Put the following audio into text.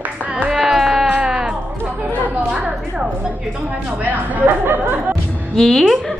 好嘢！福如東海，壽比南山。咦？